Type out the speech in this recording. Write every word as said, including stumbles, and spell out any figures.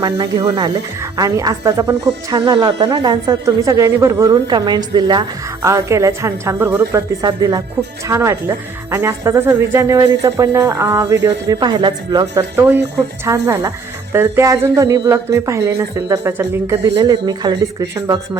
मामांना घेऊन आले आणि आस्ताचा पण खूप छान झाला होता ना डान्स. तुम्ही सगळ्यांनी भरभरून कमेंट्स दिल्या, अ, केल्या, छान छान भरभरून प्रतिसाद दिला, खूप छान वाटलं. आणि आस्ताचा सव्वीस जानेवारीचा पण व्हिडिओ तुम्ही पाहिलाच ब्लॉग, तर तोही खूप छान झाला. तर ते अजून दोन्ही ब्लॉग तुम्ही पाहिले नसेल तर त्याच्या लिंक दिलेले आहेत मी खाली डिस्क्रिप्शन बॉक्समध्ये.